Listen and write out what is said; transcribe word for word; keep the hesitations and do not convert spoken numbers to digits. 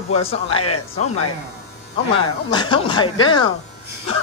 Boy, or something like that. So I'm like, I'm like, I'm like, I'm like, damn.